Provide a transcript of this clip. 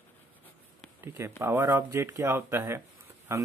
ठीक है, power of Z क्या होता है, हमने।